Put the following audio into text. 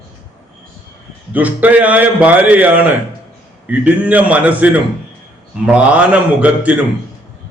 ദുഷ്ടയായ ഭാര്യയാണ് ഇടിഞ്ഞ മനസ്സിനും മ്ലാനമുഖത്തിനും.